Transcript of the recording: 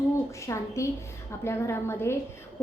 सुख शांती आपल्या घरामध्ये.